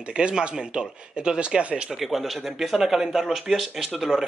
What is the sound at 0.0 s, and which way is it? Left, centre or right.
Speech, right.